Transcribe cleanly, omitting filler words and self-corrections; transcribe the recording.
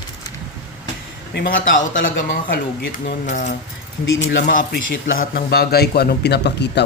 May mga tao talaga, mga kalugit, no, na hindi nila ma-appreciate lahat ng bagay kung anong pinapakita.